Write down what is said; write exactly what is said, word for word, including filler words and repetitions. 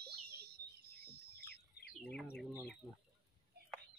মানুষ না।